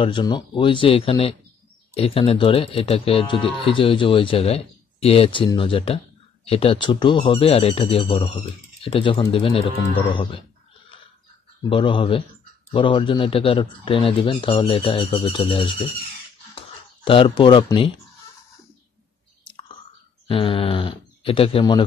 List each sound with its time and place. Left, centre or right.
0.0 s speech: centre
11.7 s speech: left
16.5 s a sound: left
17.4 s speech: left
20.2 s speech: left